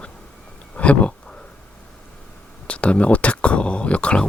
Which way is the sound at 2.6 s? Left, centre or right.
Centre.